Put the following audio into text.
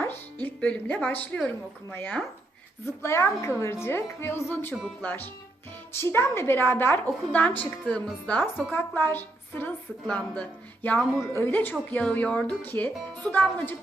İlk bölümle başlıyorum okumaya. Zıplayan Kıvırcık ve Uzun Çubuklar. Çiğdem'le beraber okuldan çıktığımızda sokaklar sırılsıklamdı. Yağmur öyle çok yağıyordu ki su damlacık.